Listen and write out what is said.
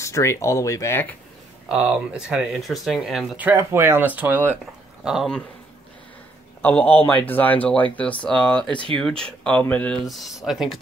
Straight all the way back. It's kind of interesting, and the trapway on this toilet, all my designs are like this. It's huge. It is, I think it's